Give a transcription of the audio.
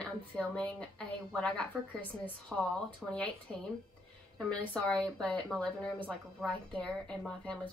I'm filming a what I got for Christmas haul 2018. I'm really sorry, but my living room is like right there and my family's